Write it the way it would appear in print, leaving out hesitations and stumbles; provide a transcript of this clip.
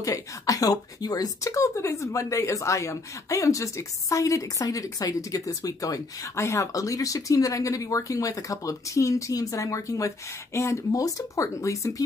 Okay, I hope you are as tickled that it's Monday as I am. I am just excited, excited, excited to get this week going. I have a leadership team that I'm going to be working with, a couple of teen teams that I'm working with, and most importantly, some people.